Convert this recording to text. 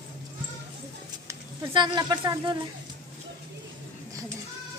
प्रसाद ला, प्रसाद ला।